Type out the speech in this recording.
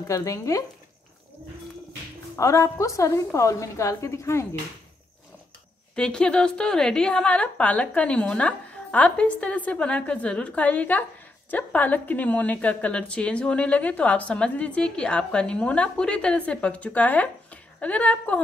कर देंगे और आपको सर्विंग बाउल में निकाल के दिखाएंगे। देखिए दोस्तों, रेडी है हमारा पालक का निमोना। आप भी इस तरह से बनाकर ज़रूर खाइएगा। जब पालक के निमोने का कलर चेंज होने लगे तो आप समझ लीजिए कि आपका निमोना पूरी तरह से पक चुका है। अगर आपको